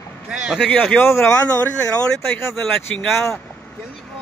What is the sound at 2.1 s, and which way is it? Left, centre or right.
Speech, centre.